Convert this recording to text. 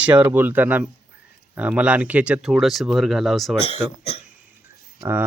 विषयावर बोलताना मला आणखी याच्यात थोडंसं भर घालावंसं वाटतं.